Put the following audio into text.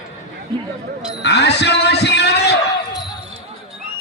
ఆశావాసి కాదు.